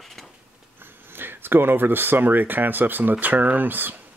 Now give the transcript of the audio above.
It's going over the summary of concepts and the terms.